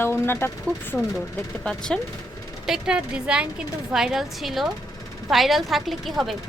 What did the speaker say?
ওড়নাটা খুব সুন্দর দেখতে পাচ্ছেন। প্রত্যেকটা ডিজাইন কিন্তু ভাইরাল ছিল। ভাইরাল থাকলে কি হবে,